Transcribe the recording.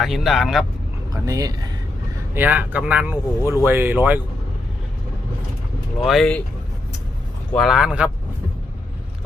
หินด่านครับคันนี้ นี่ฮะกำนันโอ้โหรวยร้อย กว่าล้านครับ